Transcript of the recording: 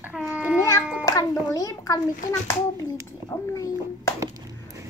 Ini aku bukan beli, bukan bikin, aku beli di online.